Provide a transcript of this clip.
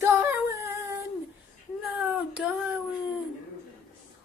Darwin! No, Darwin!